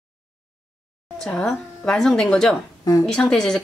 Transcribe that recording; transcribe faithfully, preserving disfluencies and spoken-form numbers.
자, 완성된 거죠? 응. 이 상태에서 이제.